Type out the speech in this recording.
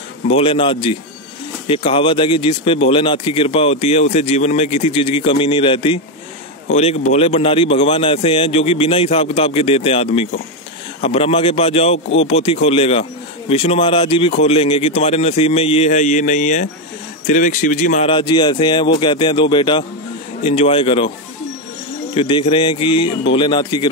भोलेनाथ जी, एक कहावत है कि जिस पे भोलेनाथ की कृपा होती है उसे जीवन में किसी चीज़ की कमी नहीं रहती। और एक भोले भंडारी भगवान ऐसे हैं जो कि बिना हिसाब किताब के देते हैं आदमी को। अब ब्रह्मा के पास जाओ वो पोथी खोलेगा, विष्णु महाराज जी भी खोल लेंगे कि तुम्हारे नसीब में ये है ये नहीं है। सिर्फ एक शिवजी महाराज जी ऐसे हैं, वो कहते हैं दो बेटा इंजॉय करो। जो देख रहे हैं कि भोलेनाथ की कृपा।